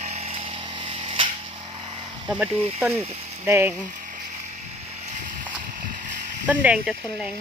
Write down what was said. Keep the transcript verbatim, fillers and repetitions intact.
เรามาดูต้นแดง ต้นแดงจะทนแรง